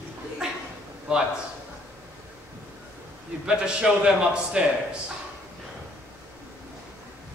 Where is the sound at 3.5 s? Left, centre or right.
Centre.